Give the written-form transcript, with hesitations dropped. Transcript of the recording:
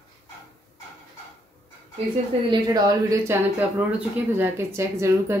Facial से related all video channel पे upload हो चुकी है, तो जाके चेक जरूर कर।